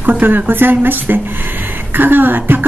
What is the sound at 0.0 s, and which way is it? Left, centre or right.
A woman's voice, right.